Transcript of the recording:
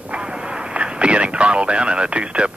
Beginning throttle down in a two-step.